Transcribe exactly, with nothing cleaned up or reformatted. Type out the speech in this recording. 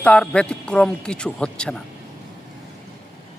তার ব্যতিক্রম কিছু হচ্ছে না।